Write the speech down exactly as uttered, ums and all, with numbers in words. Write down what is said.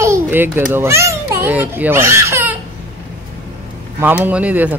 एक दे दो बस, एक ये वाला। मामू को नहीं दे सकते।